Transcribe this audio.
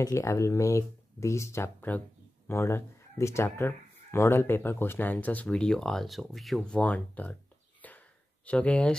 I will make this chapter model paper question answers video also if you want that. So okay guys.